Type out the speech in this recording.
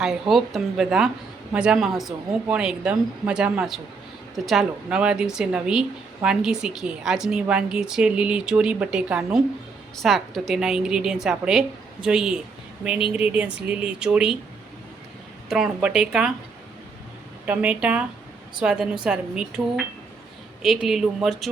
I hope તમે બધા મજામાં હશો. હું પણ એકદમ મજામાં છું. તો ચાલો, નવા દિવસે નવી વાનગી શીખીએ. આજની વાનગી છે લીલી ચોરી બટેકાનું શાક. તો તેના ઇન્ગ્રીડિયન્ટ્સ આપણે જોઈએ. મેઇન ઇન્ગ્રીડિયન્ટ્સ: લીલી ચોળી, 3 બટેકા, ટમેટાં, સ્વાદ અનુસાર મીઠું, એક લીલું મરચું.